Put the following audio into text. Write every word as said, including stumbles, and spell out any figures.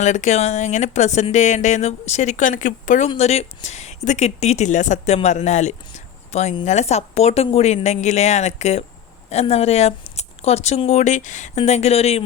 നിങ്ങളടുക്ക് എങ്ങനെ പ്രസൻറ്റ് ചെയ്യേണ്ടതെന്ന് ശരിക്കും എനിക്കിപ്പോഴും ഒരു ഇത് കിട്ടിയിട്ടില്ല സത്യം പറഞ്ഞാൽ. അപ്പോൾ നിങ്ങളെ സപ്പോർട്ടും കൂടി ഉണ്ടെങ്കിലേ എനിക്ക് എന്താ പറയുക, കുറച്ചും കൂടി എന്തെങ്കിലും ഒരു.